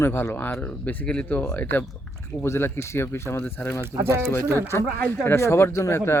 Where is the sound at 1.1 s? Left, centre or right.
Centre.